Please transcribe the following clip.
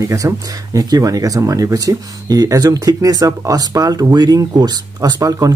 छौँ। यहाँ के भनेका छौँ भनेपछि assume thickness of asphalt wearing course, asphalt.